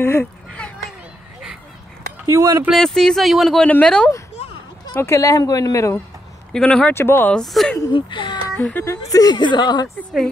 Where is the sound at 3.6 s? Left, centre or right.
Centre.